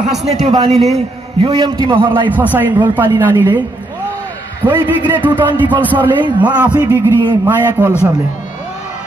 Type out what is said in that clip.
हाँस्ने त्यो बानीले यो एमटी महरलाई फसाइन् रोल्पाली नानीले। कोही बिग्रे 220 पल्सरले, म आफै बिग्रिए मायाको अल्सरले।